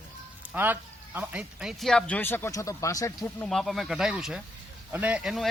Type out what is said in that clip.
આ અહીંથી આપ જોઈ શકો છો તો 65 ફૂટનું માપ અમે કઢાવ્યું છે અને એનું.